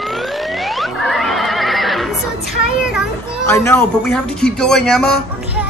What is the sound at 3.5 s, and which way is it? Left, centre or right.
Speech, centre.